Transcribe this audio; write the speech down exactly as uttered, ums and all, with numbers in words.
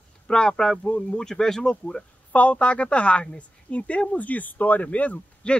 Para o Multiverso de Loucura. Falta a Agatha Harkness. Em termos de história mesmo, gente,